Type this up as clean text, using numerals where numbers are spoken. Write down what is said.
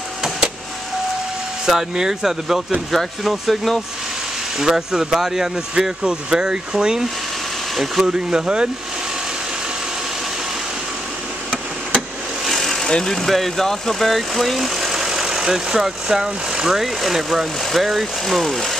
Side mirrors have the built-in directional signals. The rest of the body on this vehicle is very clean, including the hood. Engine bay is also very clean. This truck sounds great and it runs very smooth.